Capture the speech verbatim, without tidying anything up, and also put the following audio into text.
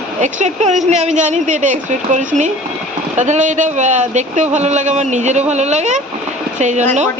Expect করিসনি, আমি জানি তুই এটা এক্সপেক্ট করিসনি। তাছাড়া এটা দেখতেও ভালো লাগে, আমার নিজেরও ভালো লাগে, সেই জন্য।